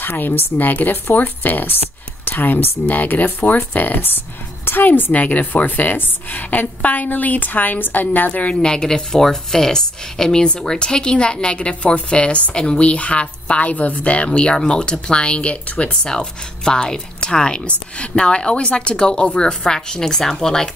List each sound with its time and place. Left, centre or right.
0.0 s a woman's voice: left
8.5 s speech: centre